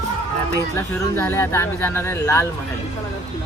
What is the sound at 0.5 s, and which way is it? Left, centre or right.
Speech, centre.